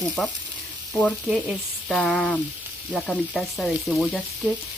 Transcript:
Porque está la camita esta de cebollas que